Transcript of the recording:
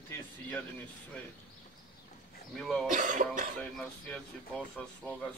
Ti si jedini svet. Smilovao si nam se i na svijet si poslao svoga.